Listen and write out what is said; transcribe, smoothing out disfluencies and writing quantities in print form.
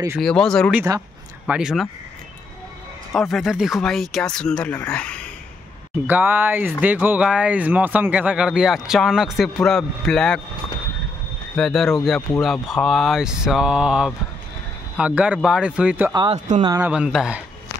बारिश हुई है, बहुत ज़रूरी था बारिश होना। और वेदर देखो भाई क्या सुंदर लग रहा है। गाइस देखो गाइस मौसम कैसा कर दिया, अचानक से पूरा ब्लैक वेदर हो गया पूरा भाई साहब। अगर बारिश हुई तो आज तो नहाना बनता है।